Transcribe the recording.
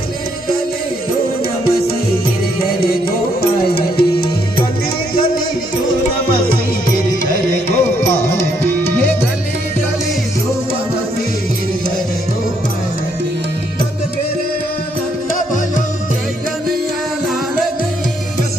ગલી ધૂન મસી ગિરધર ગોપાલ કી. ગલી ગલી ધૂન મસી ગિરધર ગોપાલ કી. હે ગલી ગલી ધૂમ મસી ગિરધર ગોપાલ કી. નંદ ઘેરે આનંદ ભયો. જય કનૈયા લાલ કી.